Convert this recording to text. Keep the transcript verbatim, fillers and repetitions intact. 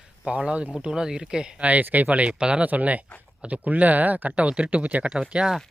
பாலாவது முட்டுனா அது இருக்கே. ஐ ஸ்கைஃபாலே, இப்போ தானே சொன்னேன், அதுக்குள்ளே கரெக்டாக ஒரு திருட்டு பூச்சியை கட்டுற பத்தியா?